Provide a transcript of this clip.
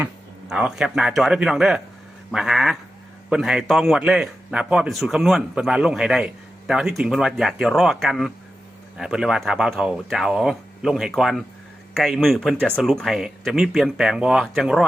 เอาแคปหน้าจอได้อพี่น้องเด้อ มาหาเพิ่นให้ต่องวดเลยนะพ่อเป็นสูตรคำนวณเพิ่นว่าลงให้ได้ แต่ว่าที่จริงเพิ่นว่าอยากจะรอกัน เพิ่นเลยว่าถ้าบ่าวเฒ่าจะเอาลงให้ก่อนใกล้มือเพิ่นจะสรุปให้จะมีเปลี่ยนแปลงบ่จังรอ